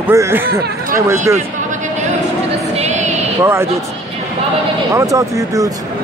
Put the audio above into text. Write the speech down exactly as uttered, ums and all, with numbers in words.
But anyways, dudes. All right, dudes. I'm gonna talk to you dudes.